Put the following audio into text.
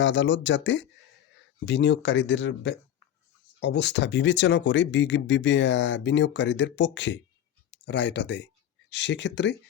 আদালত যাতে বিনিয়োগকারীদের অবস্থা বিবেচনা করে বিনিয়োগকারীদের পক্ষে রায়টা দেয়। সেক্ষেত্রে।